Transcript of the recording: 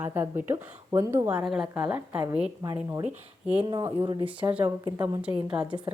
ಹಾಗಾಗಿಬಿಟ್ಟು ಒಂದು ವಾರಗಳ ಕಾಲ ವೇಟ್ ಮಾಡಿ ನೋಡಿ. ಏನು ಇವರು ಡಿಸ್ಚಾರ್ಜ್ ಆಗೋಕ್ಕಿಂತ ಮುಂಚೆ ಏನು ರಾಜ್ಯ.